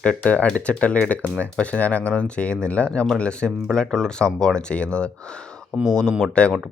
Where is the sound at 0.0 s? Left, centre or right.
Centre.